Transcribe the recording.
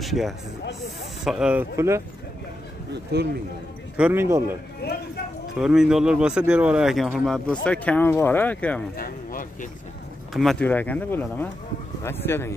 Puli? 4000. 4000 dollar. 4000 dollar bo'lsa berib yuborar ekan, hurmatli do'stlar. Kami bor, a, kami? Kami bor, kelsa. Qimmat yurar ekanda bular, nima? Rossiyadan.